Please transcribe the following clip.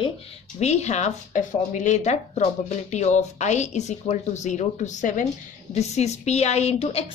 We have a formula that probability of I is equal to 0 to 7. This is pi into